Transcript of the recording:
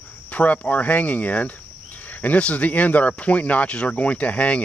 Prep our hanging end, and this is the end that our point notches are going to hang.